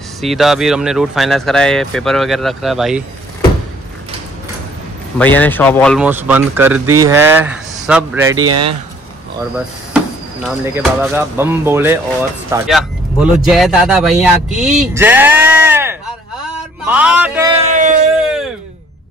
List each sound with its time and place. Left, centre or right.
0.2 s speech: centre
5.2 s speech: centre
8.4 s speech: right
10.6 s speech: centre
18.2 s speech: centre